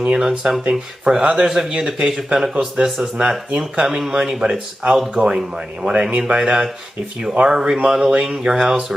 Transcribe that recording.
In on something. For others of you, the Page of Pentacles, this is not incoming money, but it's outgoing money. And what I mean by that, if you are remodeling your house or